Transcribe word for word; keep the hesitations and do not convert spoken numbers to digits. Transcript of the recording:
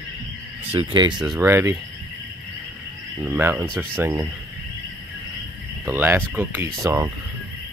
Suitcase is ready. And the mountains are singing the last cookie song.